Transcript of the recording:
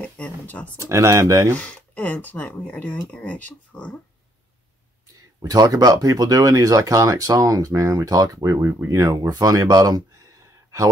I am Jocelyn. And I am Daniel. And tonight we are doing a reaction for... We talk about people doing these iconic songs, man. We talk, you know, we're funny about them.